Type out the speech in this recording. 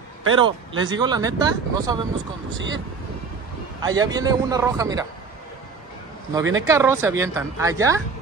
Pero les digo la neta, no sabemos conducir. Allá viene una roja, mira. No viene carro, se avientan. Allá.